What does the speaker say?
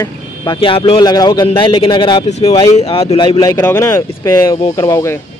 बाकी आप लोगों को लग रहा हो गंदा है, लेकिन अगर आप इस पर भाई धुलाई बुलाई कराओगे ना, इस पर वो करवाओगे।